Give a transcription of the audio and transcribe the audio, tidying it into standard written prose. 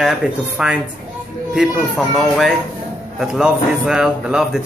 Happy to find people from Norway that love Israel, they love the.